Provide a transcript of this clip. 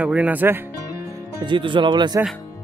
Kurina ase. Jui tu jolabole ase.